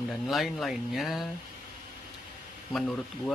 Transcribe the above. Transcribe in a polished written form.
Dan lain-lainnya. Menurut gua.